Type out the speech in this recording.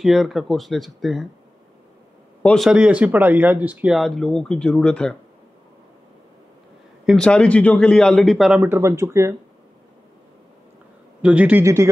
Year का course ले सकते हैं। बहुत सारी ऐसी पढ़ाई है जिसकी आज लोगों की ज़रूरत है। इन सारी चीज़ों के लिए ऑलरेडी पैरामीटर बन चुके हैं। जो जीटी का।